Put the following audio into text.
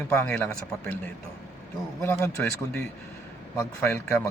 Pangangailangan sa papel na ito. So, wala kang choice kundi mag-file ka.